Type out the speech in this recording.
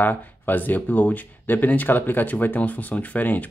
Fazer upload. Dependendo de cada aplicativo vai ter uma função diferente.